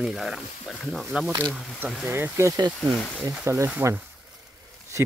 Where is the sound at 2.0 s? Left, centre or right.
Right.